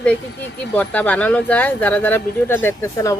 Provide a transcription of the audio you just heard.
দেখি কি কি ভর্তা বানানো যায়। যারা যারা ভিডিওটা দেখতেছেন।